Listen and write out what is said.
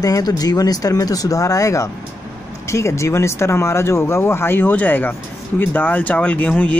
हैं तो जीवन स्तर में तो सुधार आएगा, ठीक है, जीवन स्तर हमारा जो होगा वो हाई हो जाएगा, क्योंकि दाल चावल गेहूं ये।